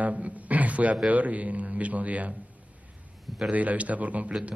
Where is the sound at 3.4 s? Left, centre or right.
Right.